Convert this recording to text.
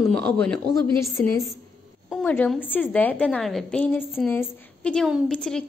Kanalıma abone olabilirsiniz. Umarım siz de dener ve beğenirsiniz. Videomu bitirirken